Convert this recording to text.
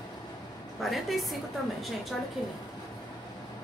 45 também, gente, olha que lindo.